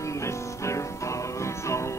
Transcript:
Mr. Foxhole.